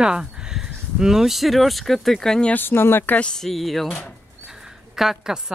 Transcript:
Ну, Сережка, ты, конечно, накосил. Как коса?